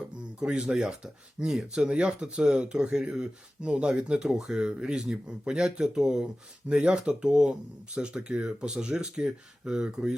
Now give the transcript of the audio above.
круїзна яхта. Ні, це не яхта, це трохи, ну, навіть не трохи різні поняття, то не яхта, то все ж таки пасажирський круїзний.